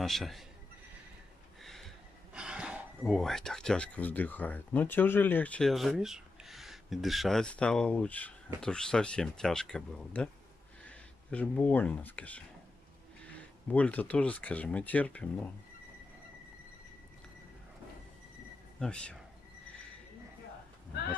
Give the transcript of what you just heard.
Наша. Ой, так тяжко вздыхает. Ну, тебе уже легче, я же вижу. И дышать стало лучше. А то уж совсем тяжко было, да? Это же больно, скажи. Боль-то тоже, скажи, мы терпим, но... Ну все.